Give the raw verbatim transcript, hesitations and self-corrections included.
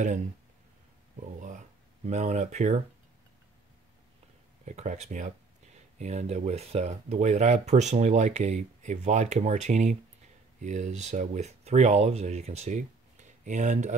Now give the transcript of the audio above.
And we'll uh, mount up here. It cracks me up. And uh, with uh, the way that I personally like a, a vodka martini is uh, with three olives, as you can see, and